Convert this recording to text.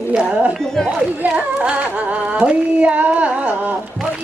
호야 호야.